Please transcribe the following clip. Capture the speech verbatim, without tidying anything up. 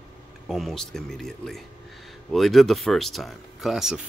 almost immediately. Well, they did the first time. Classified.